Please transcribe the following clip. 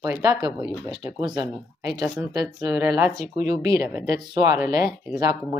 Păi dacă vă iubește, cum să nu? Aici sunteți relații cu iubire, vedeți soarele, exact cum